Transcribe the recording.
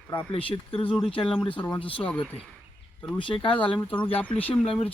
तर आपल्या शेतकरी जोडी चॅनलमध्ये सर्वांचं स्वागत आहे. तर विषय काय झाला मित्रांनो, की आपली शिमला मिरची.